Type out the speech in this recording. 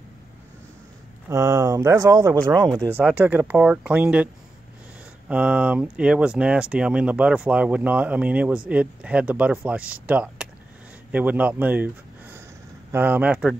That's all that was wrong with this. I took it apart, cleaned it. It was nasty. I mean, the butterfly would not, I mean, it had the butterfly stuck. It would not move. After